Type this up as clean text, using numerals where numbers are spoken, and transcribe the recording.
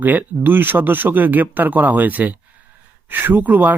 দুই সদস্যকে গ্রেপ্তার করা হয়েছে। শুক্রবার।